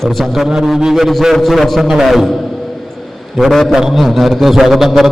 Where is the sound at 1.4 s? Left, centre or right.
Centre.